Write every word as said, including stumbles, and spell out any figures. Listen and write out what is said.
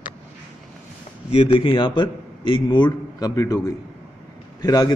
ये देखें यहाँ पर एक नोड कंप्लीट हो गई। फिर आगे।